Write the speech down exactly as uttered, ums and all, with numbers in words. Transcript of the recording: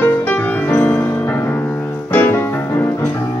(no speech)